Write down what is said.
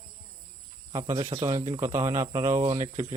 আপনাদের সাথে অনেকদিন কথা হয় না, আপনারাও অনেক।